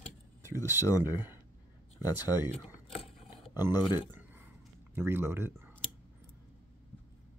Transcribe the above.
Through the cylinder. That's how you unload it and reload it.